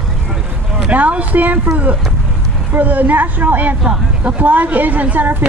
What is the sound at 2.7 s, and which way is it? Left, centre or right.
A woman's voice, right.